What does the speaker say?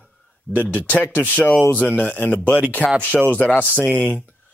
The detective shows and the buddy cop shows that I seen.